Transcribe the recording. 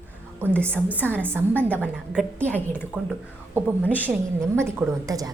ಒಂದು ಸಂಸಾರ ಸಂಬಂಧವನ್ನು ಗಟ್ಟಿಯಾಗಿ ಹಿಡಿದುಕೊಂಡು ಒಬ್ಬ ಮನುಷ್ಯನಿಗೆ ನೆಮ್ಮದಿ ಕೊಡುವಂಥ ಜಾಗ.